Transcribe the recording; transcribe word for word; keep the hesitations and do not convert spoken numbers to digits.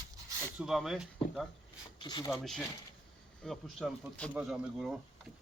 Odsuwamy, tak? Przesuwamy się i opuszczamy, pod, podważamy górą.